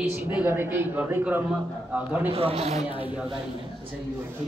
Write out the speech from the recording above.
सिक्दै गर्दै केही गर्दै क्रममा गर्ने क्रममा म यहाँ अहिले अगाडि यसरी यो।